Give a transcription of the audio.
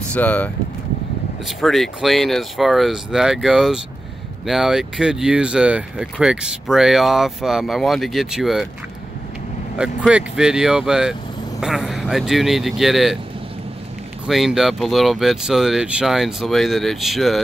It's pretty clean as far as that goes. Now it could use a quick spray off. I wanted to get you a quick video, but I do need to get it cleaned up a little bit so that it shines the way that it should.